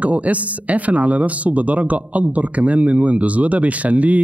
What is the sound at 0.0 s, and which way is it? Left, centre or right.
Speech, right.